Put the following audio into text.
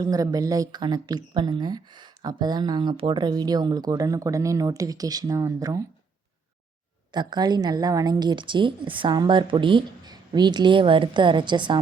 Bell ஐக்கானை click பண்ணுங்கள். அப்போ தான் நாங்கள் போடுற வீடியோ உங்களுக்கு உடனுக்குடனே நோட்டிஃபிகேஷனாக வந்துடும். தக்காளி நல்லா வணங்கிருச்சு. சாம்பார் பொடி வீட்டிலையே வறுத்து அரைச்ச.